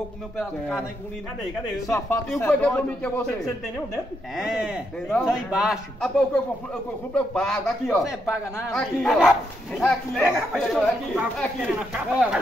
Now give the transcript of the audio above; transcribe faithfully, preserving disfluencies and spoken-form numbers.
Vou comer um pedaço de carne engolindo. Cadê, cadê? Só falta E o que foi que eu prometi a você? Você não tem nenhum dentro? É, Tem não? Só embaixo. Ah, pô, o que eu compro, eu compro, eu pago. Aqui, ó. Você paga nada. Aqui, ó. Aqui, ó. Aqui, aqui.